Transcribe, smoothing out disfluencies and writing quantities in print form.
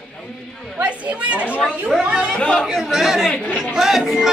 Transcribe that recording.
Why is he wearing a shirt? You want it? Fucking ready. Let's